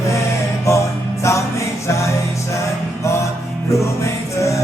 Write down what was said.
วทมนต์ทำให้ใจฉันอ่อนรู้ไหมเธอ